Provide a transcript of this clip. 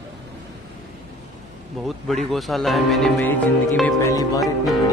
बहुत बड़ी गौशाला है। मैंने मेरी ज़िंदगी में पहली बार इतनी बड़ी।